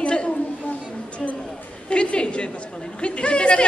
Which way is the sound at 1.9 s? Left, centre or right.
Left.